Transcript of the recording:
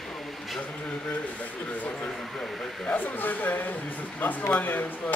Ja som myslel, že to je akože reprezentant alebo taká. Ja som myslel, že to je maskovanie.